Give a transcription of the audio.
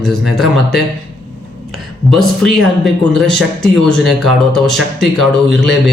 ಸ್ನೇಹಿತರೆ. ಮತ್ತೆ bus free ಆಗಬೇಕು ಅಂದರೆ ಶಕ್ತಿ ಯೋಜನೆ ಕಾರ್ಡು ಅಥವಾ ಶಕ್ತಿ ಕಾರ್ಡು ಇರಲೇಬೇಕು.